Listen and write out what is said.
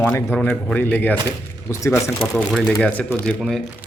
অনেক ধরনের ঘড়ি লেগে আছে, বুঝতেই পারছেন কত ঘড়ি লেগে আছে। তো যে কোনো